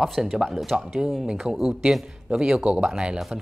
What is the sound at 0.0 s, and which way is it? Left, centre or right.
Speech, centre.